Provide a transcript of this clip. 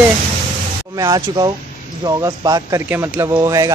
तो मैं आ चुका हूँ जॉगर्स पार्क करके, मतलब वो है।